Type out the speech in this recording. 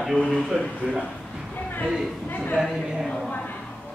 Thế thì chị ra đi mới hay.